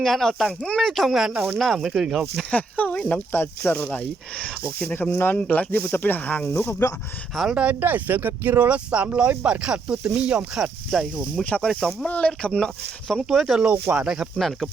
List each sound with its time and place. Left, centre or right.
0.0 s speech: centre
2.5 s speech: left
3.3 s speech: left
6.4 s speech: left
7.5 s speech: centre
11.3 s speech: centre
13.2 s speech: centre